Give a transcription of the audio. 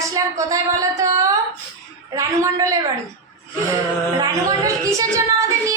আসলাম কোথায় বলো তো? রানু মণ্ডলের বাড়ি। রানু মণ্ডল কিসের জন্য আমাদের নিয়ে